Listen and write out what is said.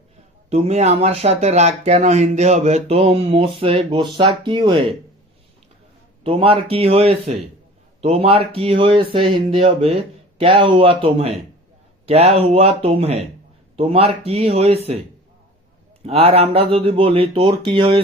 তুমি আমার সাথে রাগ কেন হিন্দি হবে তুম মুঝসে গুস্সা কিউ হে। তোমার কি হয়েছে? তোমার কি হয়েছে হিন্দি হবে ক্যা হুয়া তুমহে। ক্যা হুয়া তুমহে, তোমার কি হয়েছে। আর আমরা যদি বলি তোর কি হয়েছে।